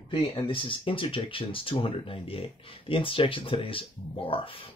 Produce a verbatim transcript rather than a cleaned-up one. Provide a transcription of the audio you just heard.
And this is Interjections two hundred ninety-eight. The interjection today is barf.